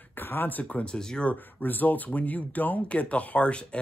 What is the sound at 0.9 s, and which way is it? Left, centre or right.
Speech, centre.